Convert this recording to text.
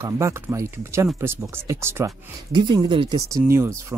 Welcome back to my YouTube channel, Pressbox Extra, giving you the latest news from